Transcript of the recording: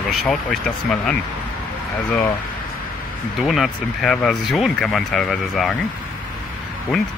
Aber schaut euch das mal an. Also Donuts in Perversion, kann man teilweise sagen. Und